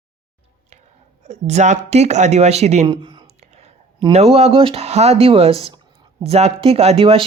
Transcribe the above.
जागतिक आदिवासी दिन. 9 ऑगस्ट हा दिवस जागतिक आदिवासी.